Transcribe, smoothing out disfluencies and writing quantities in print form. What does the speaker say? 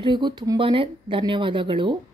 ಎಲ್ರಿಗೂ ತುಂಬಾ ಧನ್ಯವಾದಗಳು.